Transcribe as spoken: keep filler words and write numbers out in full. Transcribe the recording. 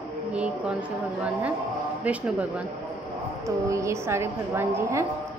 ये कौन से भगवान हैं? विष्णु भगवान। तो ये सारे भगवान जी हैं।